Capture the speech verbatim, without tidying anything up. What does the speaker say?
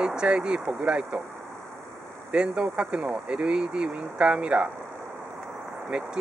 HID フォグライト、電動格納 LED ウインカーミラー、メッキ。